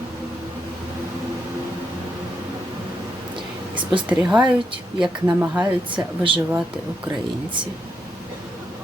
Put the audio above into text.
І спостерігають, як намагаються виживати українці.